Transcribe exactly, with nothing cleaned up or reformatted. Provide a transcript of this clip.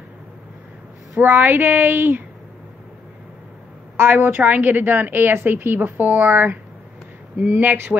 Friday, I will try and get it done A S A P before next